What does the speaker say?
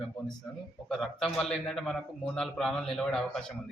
పెంపొందిస్తున్నాము. ఒక రక్తం వల్ల ఏంటంటే మనకు 3-4 ప్రాణాలు నిలబడే అవకాశం ఉంది.